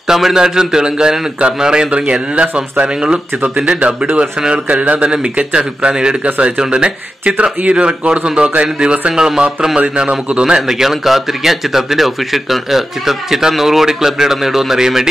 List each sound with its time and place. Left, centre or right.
0.1 s a man's voice: centre